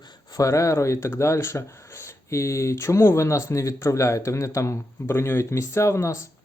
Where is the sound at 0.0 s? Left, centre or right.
Left.